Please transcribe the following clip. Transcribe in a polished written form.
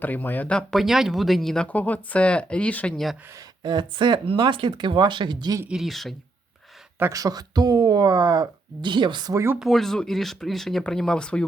Отримає. Да? Пенять буде ні на кого. Це рішення, це наслідки ваших дій і рішень. Так що хто діяв в свою пользу і рішення приймав в свою